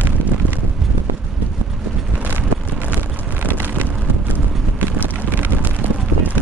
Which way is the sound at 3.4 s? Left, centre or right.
Right.